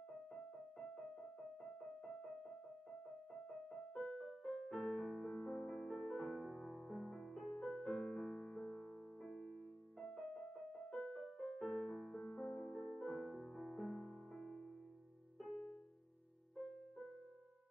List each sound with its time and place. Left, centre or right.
0.3 s keyboard: centre
3.4 s music: centre
4.3 s music: centre
5.0 s music: centre
5.3 s music: left
12.4 s music: left
12.7 s music: centre
13.3 s music: centre